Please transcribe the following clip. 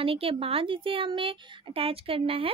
आने के बाद इसे हमें अटैच करना है।